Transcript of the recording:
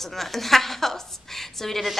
In the house. So we did it.